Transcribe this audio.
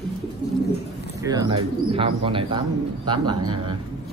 Con này không, con này 8 lạng à.